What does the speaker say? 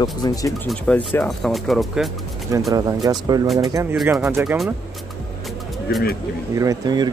9-yil, 3-pozitsiya, avtomat korobka, Gentradan gaz qo'yilmagan ekan. Yurgani qancha ekan buni? 27 ming. 27 ming.